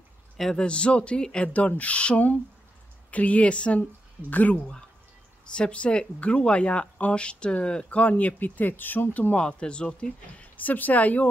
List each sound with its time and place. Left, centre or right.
0.4 s speech: centre
0.7 s speech: left
1.5 s speech: left
4.3 s speech: left
5.5 s speech: left
9.4 s speech: left